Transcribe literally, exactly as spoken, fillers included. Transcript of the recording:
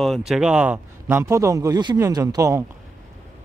제가 남포동 그 육십 년 전통.